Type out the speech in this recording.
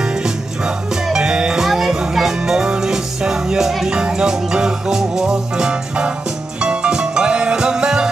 In the morning, senorina, we'll go walking where the mountains.